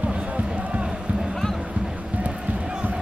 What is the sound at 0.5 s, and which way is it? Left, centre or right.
Run, right.